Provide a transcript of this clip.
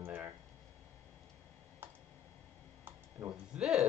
There. And with this,